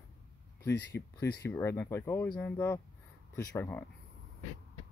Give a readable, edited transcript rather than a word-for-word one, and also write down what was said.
Please keep it redneck like always, and please subscribe, comment.